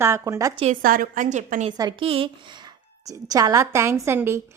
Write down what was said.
కాకుండా చేశారు అని చెప్పనేసరికి చాలా thanks అండి.